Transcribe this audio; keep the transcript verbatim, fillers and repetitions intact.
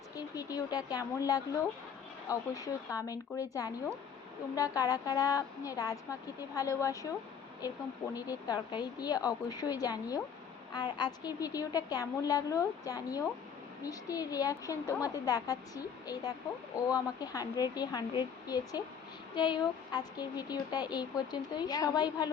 আজকের ভিডিওটা কেমন লাগলো অবশ্যই কমেন্ট করে জানিও। তোমরা কারা কারা রাজমা খেতে ভালোবাসো এরকম পনিরের তরকারি দিয়ে অবশ্যই জানিও। আর আজকের ভিডিওটা কেমন লাগলো জানিও। মিষ্টির রিয়াকশান তোমাদের দেখাচ্ছি, এই দেখো ও আমাকে হান্ড্রেডে হান্ড্রেড দিয়েছে। যাই হোক, আজকের ভিডিওটা এই পর্যন্তই। সবাই ভালো।